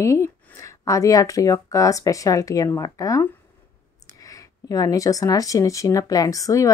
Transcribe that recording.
అది ఆ ట్రీ యొక్క స్పెషాలిటీ అనమాట. ఇవన్నీ చూస్తున్నారు చిన్న చిన్న ప్లాంట్స్.